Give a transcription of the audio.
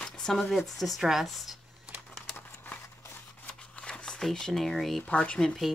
Some of it's distressed. Stationery, parchment paper.